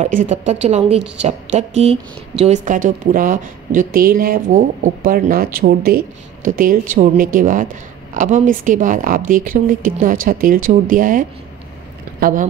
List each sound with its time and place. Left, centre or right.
0.0 s a woman's voice: right